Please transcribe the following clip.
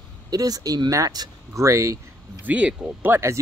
It is a matte gray vehicle, but as you